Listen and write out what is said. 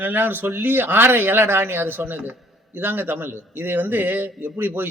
சொல்லி ஆற எலடா நீ அது சொன்னது. இதாங்க தமிழ். இதை வந்து எப்படி போய்